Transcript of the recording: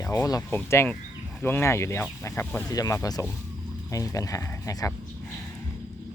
ดี๋ยวเราผมแจ้งล่วงหน้าอยู่แล้วนะครับ คนที่จะมาผสมไม่มีปัญหานะครับ